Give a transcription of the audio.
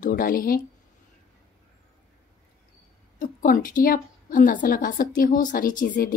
2 डाले हैं। क्वांटिटी आप अंदाज़ा लगा सकते हो, सारी चीज़ें।